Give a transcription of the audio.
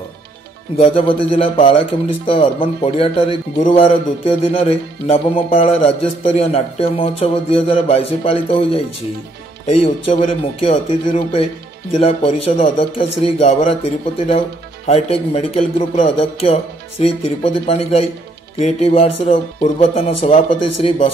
ଗଜପତି ଜିଲ୍ଲା ପାରଳାଖେମୁଣ୍ଡିସ୍ଥ ଅର୍ବାନ ପଡ଼ିଆଠାରେ ଗୁରୁବାର ଦ୍ୱିତୀୟ ଦିନରେ ନବମ ପାରଳା ରାଜ୍ୟସ୍ତରୀୟ ନାଟ୍ୟ ମହୋତ୍ସବ 2022 ପାଳିତ ହୋଇଯାଇଛି। ଏହି ଉତ୍ସବରେ ମୁଖ୍ୟ ଅତିଥି ରୂପେ ଜିଲ୍ଲା ପରିଷଦ ଅଧ୍ୟକ୍ଷ Shri Gabara Tirupati Rao, hi tech medical ଗ୍ରୁପର ଅଧ୍ୟକ୍ଷ ଶ୍ରୀ ତିରୁପତି ପାଣିଗ୍ରାହୀ, କ୍ରିଏଟିଭ୍ ଆର୍ଟ୍ସର ପୂର୍ବତନ ସଭାପତି ଶ୍ରୀ।